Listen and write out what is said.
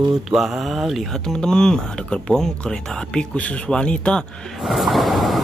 Wah, lihat teman-teman, ada gerbong kereta api khusus wanita.